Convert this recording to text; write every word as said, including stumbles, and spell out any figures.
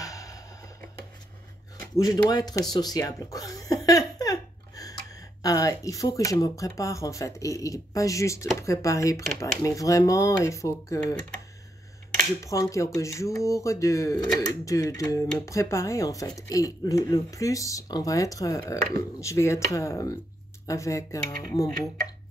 Où je dois être sociable, quoi. Euh, il faut que je me prépare en fait. Et, et pas juste préparer, préparer, mais vraiment, il faut que je prends quelques jours de, de, de me préparer en fait. Et le, le plus, on va être, euh, je vais être euh, avec euh, mon beau.